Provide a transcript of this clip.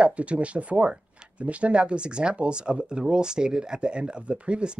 Chapter 2, Mishnah 4. The Mishnah now gives examples of the rules stated at the end of the previous